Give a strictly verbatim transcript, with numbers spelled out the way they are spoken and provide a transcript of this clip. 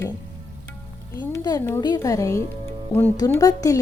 இந்த நொடி வரை உன் துன்பத்தில்.